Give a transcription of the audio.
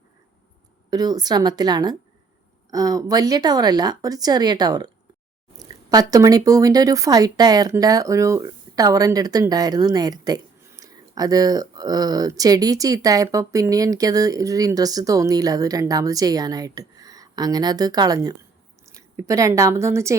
ഒരു ശ്രമത്തിലാണ്. വലിയ ടവറല്ല, ഒരു ചെറിയ ടവർ. 10 മണിപ്പൂവിന്റെ ഒരു 5 ടയറിന്റെ ഒരു ടവർ എന്റെ അടുത്ത് ഉണ്ടായിരുന്നു നേരത്തെ. അത് ചെടി ചീത്തായപ്പോൾ പിന്നെ എനിക്കത് ഒരു ഇൻട്രസ്റ്റ് തോന്നിയില്ല അത് രണ്ടാമത് ചെയ്യാനായിട്ട്. അങ്ങനെ അത് കളഞ്ഞു. ഇപ്പോൾ രണ്ടാമതൊന്ന്.